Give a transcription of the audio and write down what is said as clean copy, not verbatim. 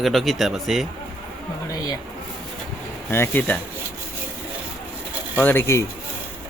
পকেটও কিতাব আছে? হ্যাঁ, কিতা পকেটে কি?